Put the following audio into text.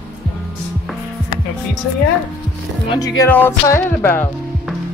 What? No pizza yet? What'd you get all excited about?